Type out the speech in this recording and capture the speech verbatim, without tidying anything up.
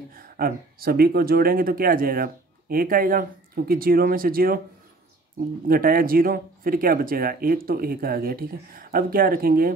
अब सभी को जोड़ेंगे तो क्या आ जाएगा, एक आएगा, क्योंकि जीरो में से जीरो घटाया जीरो, फिर क्या बचेगा एक, तो एक आ गया, ठीक है। अब क्या रखेंगे।